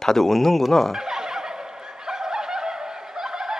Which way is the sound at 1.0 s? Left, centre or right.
Centre.